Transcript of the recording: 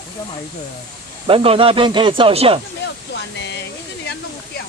我想买一个。门口那边可以照相。没有转呢，你这里要弄掉。